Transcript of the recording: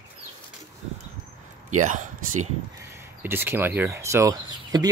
Yeah, see, it just came out here. So be